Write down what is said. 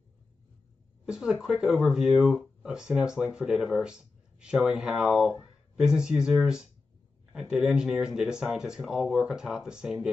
This was a quick overview of SynapseLink for Dataverse, showing how business users, data engineers, and data scientists can all work atop the same